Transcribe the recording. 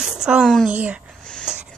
Phone here.